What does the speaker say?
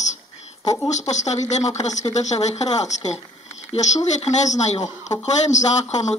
Po uspostavi demokratske države Hrvatske još uvijek ne znaju po kojem zakonu.